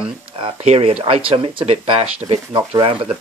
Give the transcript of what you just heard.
period item. It's a bit bashed, a bit knocked around, but the